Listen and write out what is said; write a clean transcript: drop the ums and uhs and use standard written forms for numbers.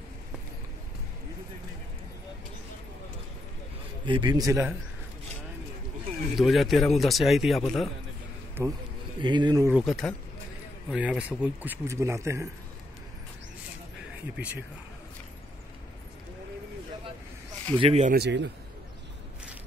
ये भीमशिला है। 2013 में उधर से आई थी आपदा, तो यही ने रोका था। और यहाँ पे सब कोई कुछ कुछ बनाते हैं। ये पीछे का मुझे भी आना चाहिए ना।